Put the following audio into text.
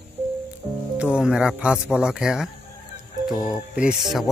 तो मेरा first blog है, तो प्लीज़ सपोर्ट।